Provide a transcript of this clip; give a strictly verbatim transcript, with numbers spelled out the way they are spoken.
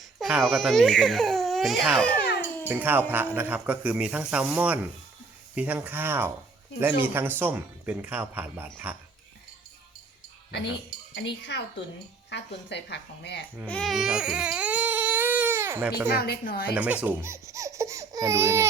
ข้าวก็จะมีเป็นเป็นข้าวเป็นข้าวพระนะครับ ก็คือมีทั้งแซลมอน มีทั้งข้าว และมีทั้งส้มเป็นข้าวผ่านบาทพระ อันนี้อันนี้ข้าวตุนข้าวตุนใส่ผักของแม่ อืมนี่ข้าวตุ๋นแม่ มีข้าวเล็กน้อย มันยังไม่ซูมแม่ดูได้หนึ่ง